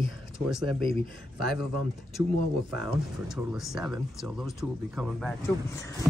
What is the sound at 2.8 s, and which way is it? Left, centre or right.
Speech, centre.